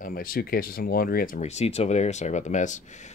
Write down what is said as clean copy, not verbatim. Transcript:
My suitcase with some laundry and some receipts over there. Sorry about the mess.